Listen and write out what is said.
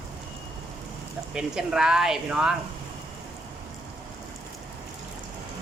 จะเป็นเช่นไรพี่น้อง